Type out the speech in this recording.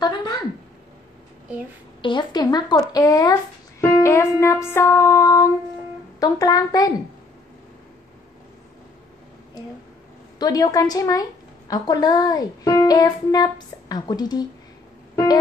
ตอบดังๆ F F เก่งมากกด F F นับสองตรงกลางเป็น F ตัวเดียวกันใช่ไหม เอากดเลย F นับเอากดดีๆ